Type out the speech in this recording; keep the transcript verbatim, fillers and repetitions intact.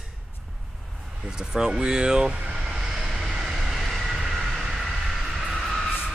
Here's the front wheel.